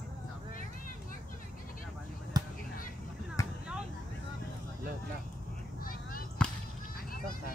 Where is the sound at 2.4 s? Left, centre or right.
Centre.